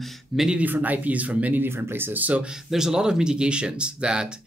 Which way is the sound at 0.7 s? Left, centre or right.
Right.